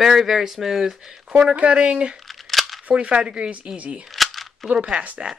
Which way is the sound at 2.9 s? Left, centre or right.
Right.